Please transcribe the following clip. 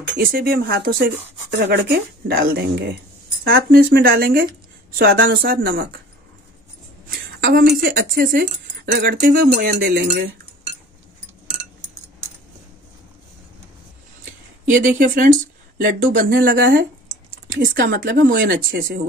इसे भी हम हाथों से रगड़ के डाल देंगे। साथ में इसमें डालेंगे स्वादानुसार नमक। अब हम इसे अच्छे से रगड़ते हुए मोयन दे लेंगे। ये देखिए फ्रेंड्स, लड्डू बंधने लगा है। इसका मतलब है मोयन अच्छे से हुआ।